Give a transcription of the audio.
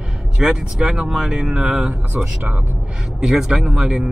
Ich werde jetzt gleich nochmal den, achso, Start. Ich werde jetzt gleich nochmal den